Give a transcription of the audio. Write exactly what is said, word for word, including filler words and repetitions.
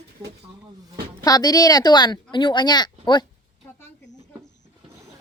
พับดีๆนะตวนอายุอันเนี้ยโอ้ย เขาตั้งขึ้นทั้ง